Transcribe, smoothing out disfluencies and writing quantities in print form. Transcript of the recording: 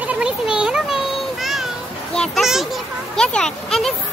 Good morning si May. Hello, May. Hi. Yes, that's me. Beautiful? Yes, you are. And this